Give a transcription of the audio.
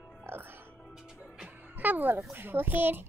Okay. I'm a little crooked.